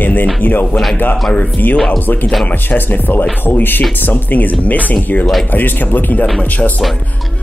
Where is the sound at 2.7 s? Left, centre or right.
Left.